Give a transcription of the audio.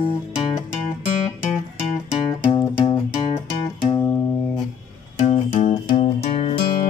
(no speech)